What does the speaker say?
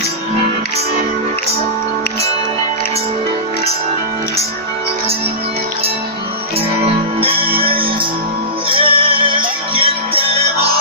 (no speech)